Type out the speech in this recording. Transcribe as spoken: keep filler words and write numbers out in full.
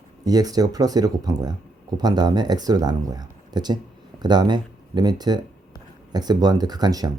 이엑스제곱 플러스 일을 곱한 거야. 곱한 다음에 x로 나눈 거야. 됐지? 그 다음에 limit x 무한대 극한 취한.